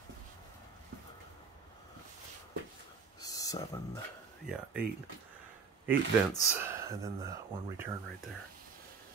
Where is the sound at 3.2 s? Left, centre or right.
Centre.